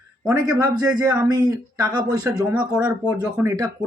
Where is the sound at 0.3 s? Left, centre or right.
Centre.